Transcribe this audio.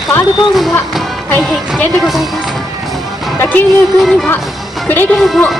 ファウルボールは大変危険でございます。打球の行方にはくれぐれも。